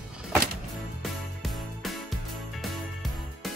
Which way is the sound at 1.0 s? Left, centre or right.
Centre.